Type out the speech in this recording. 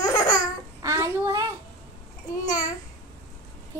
आलू है ना।